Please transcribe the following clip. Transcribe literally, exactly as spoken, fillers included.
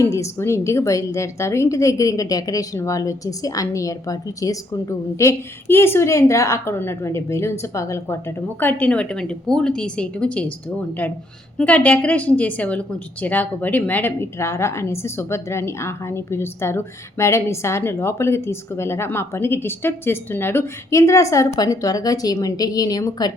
తీసుకుని ఇంటికి బయలుదేరతారు. ఇంటి దగ్గర ఇంకా డెకరేషన్ వాళ్ళు వచ్చేసి అన్ని ఏర్పాట్లు చేసుకుంటూ ఉంటే ఈ సురేంద్ర అక్కడ ఉన్నటువంటి బెలూన్స్ పగల కొట్టడము, కట్టినటువంటి పూలు తీసేయటము చేస్తూ ఉంటాడు. ఇంకా డెకరేషన్ చేసేవాళ్ళు కొంచెం చిరాకు పడి మేడం ఇటు రారా అనేసి సుభద్రాని ఆహాని పిలుస్తారు. మేడం ఈ సార్ని లోపలికి తీసుకువెళ్ళరా, మా పనికి డిస్టర్బ్ చేస్తున్నాడు, ఇందిరా సారు పని త్వరగా చేయమంటే ఈయనేమో.